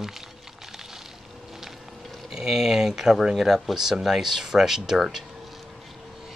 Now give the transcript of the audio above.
And covering it up with some nice fresh dirt.